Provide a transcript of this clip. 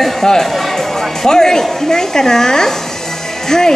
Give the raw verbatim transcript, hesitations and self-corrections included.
はい。はい。いない、いないかな。はい。